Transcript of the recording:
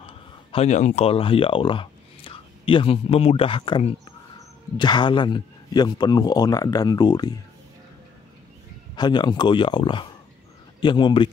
Hanya Engkaulah ya Allah yang memudahkan jalan yang penuh onak dan duri. Hanya Engkau ya Allah yang memberi.